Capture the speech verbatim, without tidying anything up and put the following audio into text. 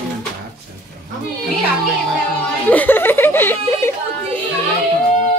Mira, képbe vagy!